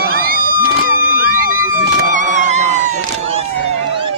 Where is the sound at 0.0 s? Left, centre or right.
Right.